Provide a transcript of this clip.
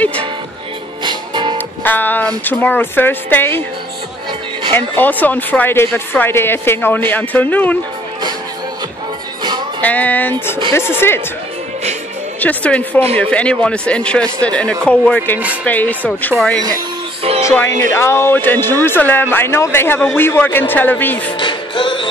Tomorrow Thursday, and also on Friday, but Friday I think only until noon. And this is it. Just to inform you, if anyone is interested in a co-working space or trying it out in Jerusalem, I know they have a WeWork in Tel Aviv.